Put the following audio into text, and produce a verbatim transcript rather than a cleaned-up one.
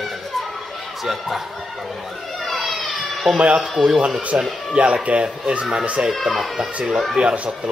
Sijoittaa pallon maaliin. Homma jatkuu juhannuksen jälkeen ensimmäinen seitsemättä, silloin vierasottelu.